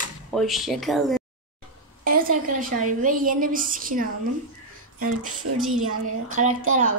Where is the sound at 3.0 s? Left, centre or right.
Right.